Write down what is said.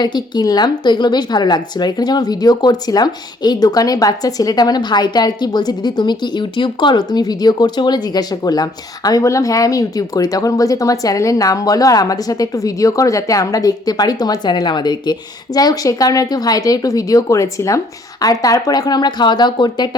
আর কি কিনলাম। তো এগুলো বেশ ভালো লাগছিলো। এখানে যখন ভিডিও করছিলাম, এই দোকানে বাচ্চা ছেলেটা মানে ভাইটা আর কি বলছে, দিদি তুমি কি ইউটিউব করো, তুমি ভিডিও করছো বলে জিজ্ঞাসা করলাম। আমি বললাম হ্যাঁ আমি ইউটিউব করি। তখন বলছে তোমার চ্যানেলের নাম বলো আর আমাদের সাথে একটু ভিডিও করো যাতে আমরা দেখতে পারি তোমার চ্যানেল আমাদেরকে। যাই হোক, সে কারণে আর কি ভাইটার একটু ভিডিও করেছিলাম। আর তারপর এখন আমরা খাওয়া দাওয়া করতে একটা